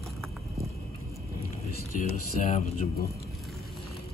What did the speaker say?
It's still salvageable.